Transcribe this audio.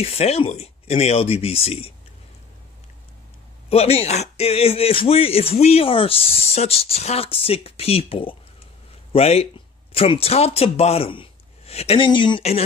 Family in the LDBC. Well, I mean, if we are such toxic people, right? From top to bottom, and then you and